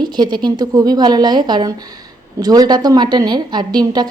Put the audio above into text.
খেতে কিন্তু খুবই ভালো লাগে, কারণ ঝোলটা তো মাটনের আর ডিমটা।